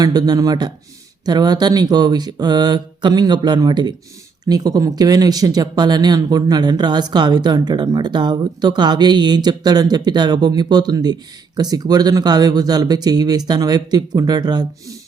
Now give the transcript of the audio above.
అంటుందన్నమాట. తర్వాత నీకు కమింగ్ అప్లో అనమాట ఇది. నీకు ఒక ముఖ్యమైన విషయం చెప్పాలని అనుకుంటున్నాడని రాజు కావ్యతో అంటాడు అనమాట. దాంతో కావ్య ఏం చెప్తాడని చెప్పి తెగ పొంగిపోతుంది. ఇక సిగ్గుపడుతున్న కావ్య భుజాలపై చెయ్యి వేసి తన వైపు తిప్పుకుంటాడు రాజు.